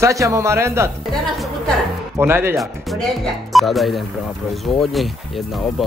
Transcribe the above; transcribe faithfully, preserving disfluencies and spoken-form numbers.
Sad ćemo marendat. Danas utorak. Ponedjeljak. Ponedjeljak. Sada idem prema proizvodnji, jedna oba.